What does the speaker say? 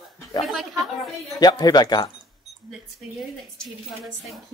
Pay by card? Yep, pay by card. That's for you. That's $10. Thank you.